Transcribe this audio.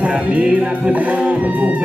Pra mina, pros manos, o